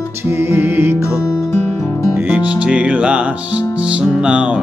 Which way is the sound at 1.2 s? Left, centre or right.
Left.